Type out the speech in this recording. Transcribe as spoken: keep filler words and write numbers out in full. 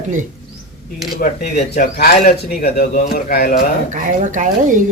ఇగులు బట్టి తెచ్చా. కాయలు వచ్చినాయి కదా గోంగూర కాయలు. కాయలు కాయలు.